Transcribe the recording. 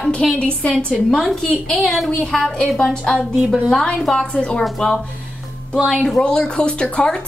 Candy scented monkey, and we have a bunch of the blind boxes, or well, blind roller coaster carts.